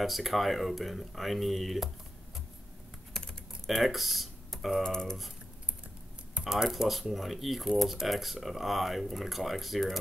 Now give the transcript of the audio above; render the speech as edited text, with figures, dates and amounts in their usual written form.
Sakai open. I need x of I plus 1 equals x of I, I'm going to call x0,